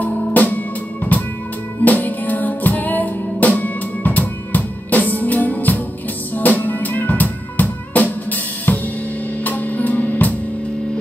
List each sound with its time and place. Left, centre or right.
0.0 s music: left